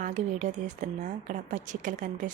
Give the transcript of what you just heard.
ఆగి వీడియో తీస్తున్నా. ఇక్కడ పచ్చికలు కనిపిస్తున్నాయి.